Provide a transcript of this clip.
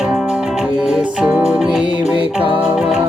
యేసు నీవే కావాలి.